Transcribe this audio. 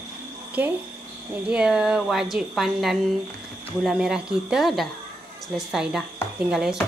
Okey, ni dia wajik pandan gula merah kita dah selesai dah. Tinggal esok.